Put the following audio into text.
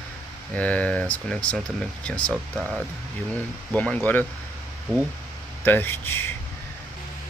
As conexões também que tinha saltado. E vamos agora o teste.